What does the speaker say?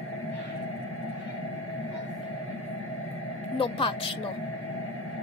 No patrz no.